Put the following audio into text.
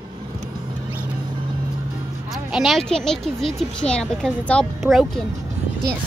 And now he can't make his YouTube channel because it's all broken. Didn't.